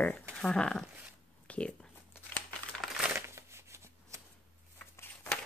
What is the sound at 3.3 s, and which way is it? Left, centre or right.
Shuffling cards, right.